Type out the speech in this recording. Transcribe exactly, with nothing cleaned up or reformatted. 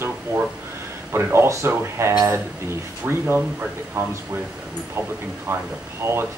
So forth. But it also had the freedom, right, that comes with a Republican kind of politics.